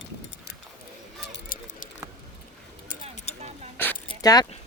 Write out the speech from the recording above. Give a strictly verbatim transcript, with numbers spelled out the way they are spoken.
จัก